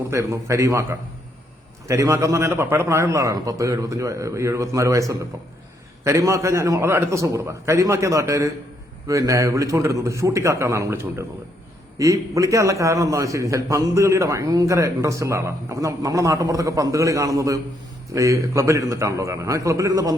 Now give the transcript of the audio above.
സുഹൃത്തായിരുന്നു കരീമാക്ക. കരീമാക്ക എന്ന് പറഞ്ഞാൽ എന്റെ പപ്പയുടെ പ്രായമുള്ള ആളാണ്. 10, 75, 74 വയസ്സുണ്ട് ഇപ്പം. കരീമാക്ക ഞാൻ വളരെ അടുത്ത സുഹൃത്താണ്. കരീമാക്ക നാട്ടുകാർ പിന്നെ വിളിച്ചുകൊണ്ടിരുന്നത് ഷൂട്ടിക്കാക്ക എന്നാണ് വിളിച്ചുകൊണ്ടിരുന്നത്. ഈ വിളിക്കാനുള്ള കാരണം എന്താണെന്ന് വെച്ച് കഴിഞ്ഞാൽ പന്ത് കളിയുടെ ഭയങ്കര ഇൻട്രസ്റ്റ് ഉള്ള ആളാണ്. അപ്പം നമ്മുടെ നാട്ടിൻപുറത്തൊക്കെ പന്ത് കളി കാണുന്നത് ഈ ക്ലബ്ബിലിരുന്നിട്ടാണല്ലോ കാണുന്നത്. ആ ക്ലബ്ബിലിരുന്ന് പന്ത്